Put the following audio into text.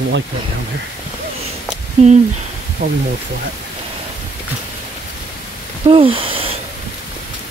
Like that down there. Probably more flat.